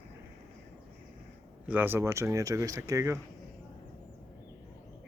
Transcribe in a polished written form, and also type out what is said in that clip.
Za zobaczenie czegoś takiego.